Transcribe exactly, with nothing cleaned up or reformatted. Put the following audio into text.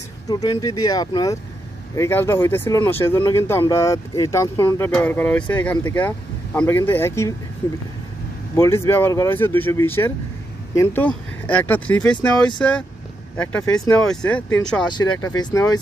Two twenty দিয়ে আপনার এই কাজটা হইতেছিল না, সেজন্য কিন্তু আমরা এই ট্রান্সফরমারটা ব্যবহার করা হয়েছে। এখান থেকে আমরা কিন্তু একই ভোল্টেজ ব্যবহার করা হয়েছে দুশো বিশের, কিন্তু একটা থ্রি ফেজ নেওয়া হয়েছে, একটা ফেজ নেওয়া হয়েছে তিনশো আশির একটা ফেজ নেওয়া হয়েছে।